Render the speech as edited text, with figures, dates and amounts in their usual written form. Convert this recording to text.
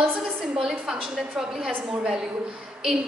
Also the symbolic function that probably has more value in